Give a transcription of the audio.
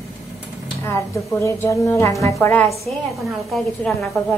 আর দুপুরের জন্য রান্না করা আছে, এখন হালকা কিছু রান্না করবো।